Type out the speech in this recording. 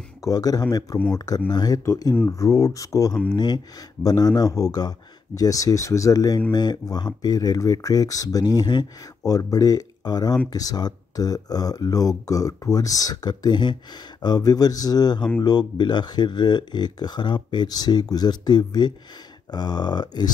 को अगर हमें प्रमोट करना है तो इन रोड्स को हमने बनाना होगा। जैसे स्विट्ज़रलैंड में वहाँ पे रेलवे ट्रैक्स बनी हैं और बड़े आराम के साथ लोग टूर्स करते हैं। व्यूअर्स, हम लोग बिलाखिर एक ख़राब पैच से गुज़रते हुए इस।